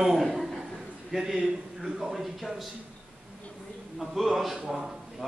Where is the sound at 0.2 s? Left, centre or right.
Centre.